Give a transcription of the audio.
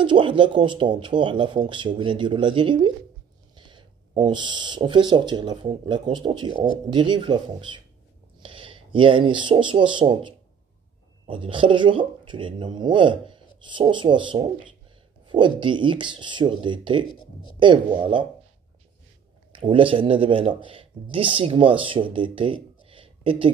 واحد la constante واحد la fonction بغينا نديرو la dérivée, on fait sortir la constante et on dérive la fonction. يعني 160 غادي نخرجوها، تولي عندنا moins 160 fois dx sur dt, et voilà. ولات عندنا دابا هنا d sigma sur dt est.